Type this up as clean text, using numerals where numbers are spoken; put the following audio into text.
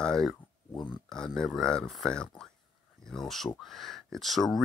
I never had a family, you know, so it's a